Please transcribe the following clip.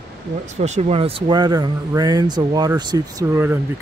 Especially when it's wet and it rains, the water seeps through it and